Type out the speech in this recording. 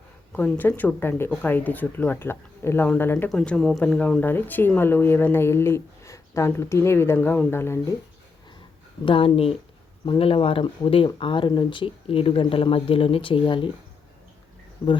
కొంచెం చుట్టండి, ఒక 5 చుట్లు అట్లా. ఎలా ఉండాలంటే కొంచెం ఓపెన్గా ఉండాలి, చీమలు ఏవైనా వెళ్ళి దాంట్లో తినే విధంగా ఉండాలండి. దాన్ని మంగళవారం ఉదయం 6 నుంచి 7 గంటల మధ్యలోనే చేయాలి.